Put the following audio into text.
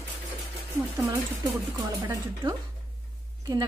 మొత్తం మనం చుట్టూ కుట్టుకోవాలి, బటన్ చుట్టూ కింద.